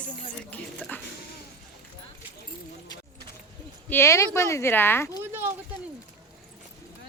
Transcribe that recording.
ಏನಕ್ಕೆ ಬಂದಿದ್ದೀರಾ?